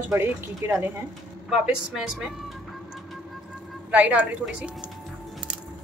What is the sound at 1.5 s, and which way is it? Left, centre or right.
Speech, centre.